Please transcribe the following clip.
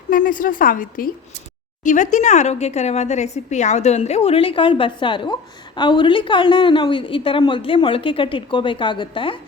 ನನ್ನ ಹೆಸರು ಸಾವಿತ್ರಿ. ಇವತ್ತಿನ ಆರೋಗ್ಯಕರವಾದ ರೆಸಿಪಿ ಯಾವುದು ಅಂದರೆ ಹುರುಳಿಕಾಳು ಬಸ್ಸಾರು. ಆ ಹುರುಳಿಕಾಳನ್ನ ನಾವು ಈ ಥರ ಮೊದಲೇ ಮೊಳಕೆ ಕಟ್ಟಿ ಇಟ್ಕೋಬೇಕಾಗುತ್ತೆ.